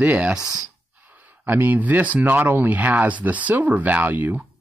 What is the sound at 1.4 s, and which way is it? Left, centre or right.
Speech, right.